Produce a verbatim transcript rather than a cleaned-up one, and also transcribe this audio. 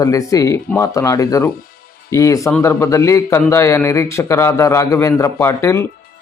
ಸಲ್ಲಿಸಿ ಮಾತನಾಡಿದರು. ಈ ಸಂದರ್ಭದಲ್ಲಿ ಕಂದಾಯ ನಿರೀಕ್ಷಕರಾದ ರಾಘವೇಂದ್ರ ಪಾಟೀಲ್.